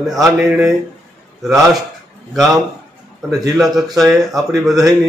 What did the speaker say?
અને આ નિર્ણય રાષ્ટ્ર, ગામ અને જિલ્લા કક્ષાએ આપણી બધાની.